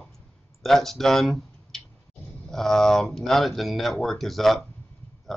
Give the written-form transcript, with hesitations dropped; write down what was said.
That's done. Now that the network is up,